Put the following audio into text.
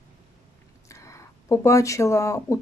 Побачила у